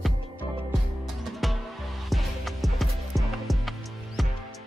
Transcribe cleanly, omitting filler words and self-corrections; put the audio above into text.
(no speech)